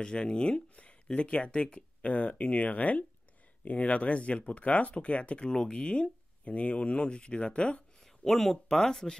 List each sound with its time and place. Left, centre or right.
0.0 s speech: left
8.2 s speech: centre